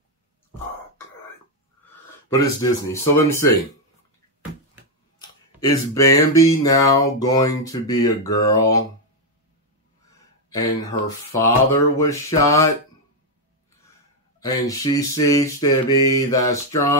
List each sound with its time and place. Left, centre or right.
2.2 s speech: centre
5.2 s a sound: centre
5.6 s speech: centre
10.5 s speech: centre
14.4 s speech: centre